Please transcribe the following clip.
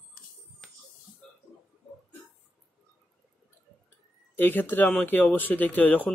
এই ক্ষেত্রে আমাকে অবশ্যই দেখতে হবে যখন।